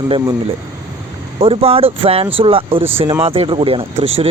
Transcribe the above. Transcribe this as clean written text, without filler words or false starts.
മുന്നിൽ. ഒരുപാട് ഫാൻസുള്ള ഒരു സിനിമാ തിയേറ്റർ കൂടിയാണ് തൃശ്ശൂർ.